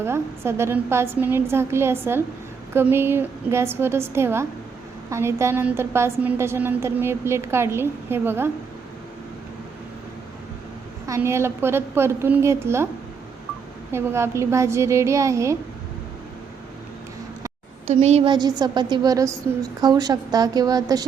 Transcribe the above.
बघा, साधारण 5 मिनिट झाकले असेल, कमी गॅसवरच ठेवा. आणि त्यानंतर 5 मिनिटाच्या नंतर मी हे प्लेट काढली, हे बघा, आणि याला परत परतून घेतलं. हे बघा, आपली भाजी रेडी आहे. तुम्ही ही भाजी चपातीबरोबर खाऊ शकता किंवा तशी.